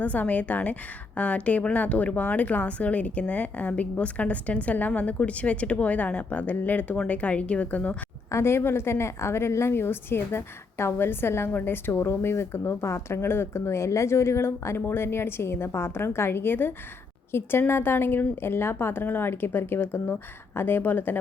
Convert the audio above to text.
സമയത്താണ് ടേബിളിനകത്ത് ഒരുപാട് ഗ്ലാസ്സുകൾ ഇരിക്കുന്നത്. Big boss contestants എല്ലാം വന്ന് കുടിച്ച് വെച്ചിട്ട് പോയതാണ്. അപ്പോൾ അതെല്ലാം എടുത്തുകൊണ്ടുപോയി കഴുകി വെക്കുന്നു. അതേപോലെ തന്നെ അവരെല്ലാം യൂസ് ചെയ്ത ടവൽസ് എല്ലാം കൊണ്ട് സ്റ്റോർ റൂമിൽ വെക്കുന്നു, പാത്രങ്ങൾ വെക്കുന്നു. എല്ലാ ജോലികളും അനുമോൾ തന്നെയാണ് ചെയ്യുന്നത്. പാത്രം കഴുകിയത് കിച്ചണിനകത്താണെങ്കിലും എല്ലാ പാത്രങ്ങളും അടുക്കി പെറുക്കി വെക്കുന്നു. അതേപോലെ തന്നെ.